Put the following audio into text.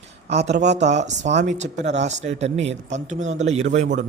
ఆ తర్వాత స్వామి చెప్పిన రాసినటన్ని 1923.